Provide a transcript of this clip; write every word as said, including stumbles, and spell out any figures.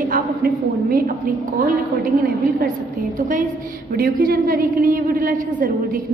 आप अपने फ़ोन में अपनी call recording enable कर सकते हैं। तो गाइस, वीडियो की जानकारी के लिए वीडियो लास्ट तक ज़रूर देखना।